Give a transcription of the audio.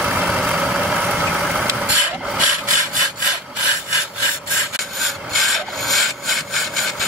(no speech)